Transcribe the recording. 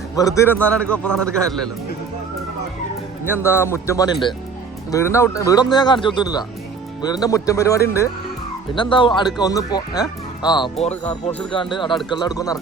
വെറുതെ 24 മണിക്ക് ഒപ്പം നടന്നിട്ട് കാര്യമില്ലല്ലോ. ഇനി എന്താ മുറ്റം പണി ഉണ്ട്. വീടിന്റെ വീടൊന്നും ഞാൻ കാണിച്ചു കൊടുത്തിട്ടില്ല. വീടിന്റെ മുറ്റം പരിപാടി ഉണ്ട്. പിന്നെന്താ അടുക്ക ഒന്ന് ആ കാർ പോർച്ചിൽ കാണ്ട് അവിടെ അടുക്കള അടുക്കൊന്ന്.